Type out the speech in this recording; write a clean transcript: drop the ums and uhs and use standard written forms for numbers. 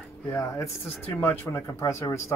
Yeah, it's just too much when the compressor would start.